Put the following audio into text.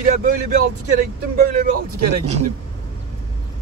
Ya böyle bir 6 kere gittim, böyle bir 6 kere gittim.